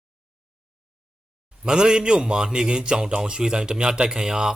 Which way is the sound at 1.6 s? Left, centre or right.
Centre.